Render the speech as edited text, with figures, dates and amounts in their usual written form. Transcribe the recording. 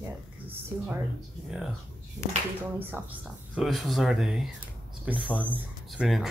Yeah, because it's too hard. Yeah. You eat only soft stuff. So this was our day. It's been fun. It's been interesting.